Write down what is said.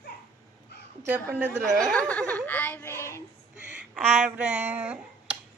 చెప్పండి ఇద్దరు. Hi friends. Hi friends.